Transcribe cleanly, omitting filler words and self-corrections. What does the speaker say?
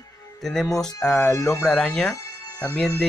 Tenemos al Hombre Araña, también de